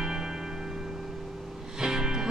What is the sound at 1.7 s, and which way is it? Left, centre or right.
Music, right.